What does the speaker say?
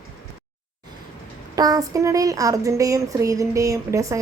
ടാസ്കിനിടയിൽ അർജുന്റെയും ശ്രീതുവിന്റെയും.